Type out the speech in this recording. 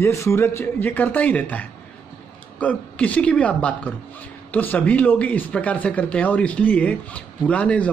ये सूरज ये करता ही रहता है। किसी की भी आप बात करो तो सभी लोग इस प्रकार से करते हैं। और इसलिए पुराने।